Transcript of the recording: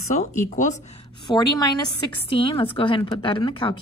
Equals 40 minus 16. Let's go ahead and put that in the calculator.